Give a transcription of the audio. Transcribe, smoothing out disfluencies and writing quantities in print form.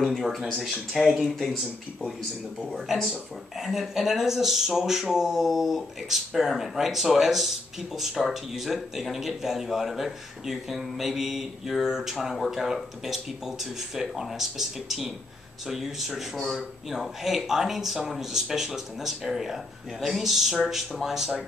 In the organization, tagging things and people using the board and so forth. And it is a social experiment, right? So as people start to use it, they're going to get value out of it. You can, maybe you're trying to work out the best people to fit on a specific team. So you search for, you know, hey, I need someone who's a specialist in this area. Yes. Let me search the MySite.